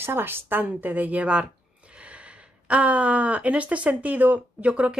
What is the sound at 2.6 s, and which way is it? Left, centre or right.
A woman's voice, right.